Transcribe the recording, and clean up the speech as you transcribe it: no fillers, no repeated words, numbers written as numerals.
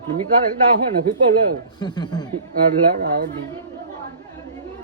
Mi ta da ho na khu po le. La ra di.